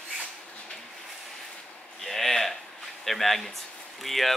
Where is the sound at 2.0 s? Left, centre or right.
Centre.